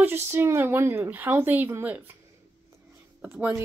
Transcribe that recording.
Just sitting there wondering how they even live. But when the